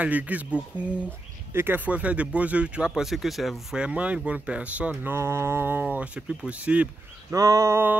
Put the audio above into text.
À l'église beaucoup et qu'elle faut faire de bonnes œuvres, tu vas penser que c'est vraiment une bonne personne. Non, c'est plus possible. Non.